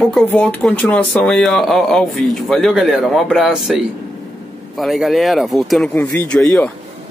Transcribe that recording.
Pouco eu volto continuação aí ao vídeo. Valeu, galera. Um abraço aí. Fala aí, galera. Voltando com o vídeo aí, ó.